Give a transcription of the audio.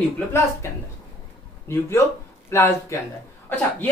Nucleoplasm के अंदर, nucleoplasm के अंदर। अच्छा, ये।